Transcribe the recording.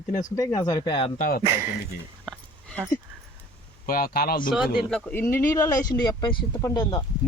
తినేసుకుంటే ఇంకా సరిపోయా, అంతా వస్తాయి కిందికి. కాలాలు. సో దీంట్లో ఇన్ని నీళ్ళలో వేసిండు చెప్పే చింతపండు ఉందో.